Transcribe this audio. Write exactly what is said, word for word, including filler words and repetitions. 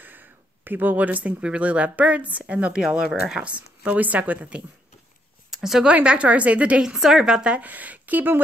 People will just think we really love birds and they'll be all over our house. But we stuck with the theme. So going back to our save the date, sorry about that. Keeping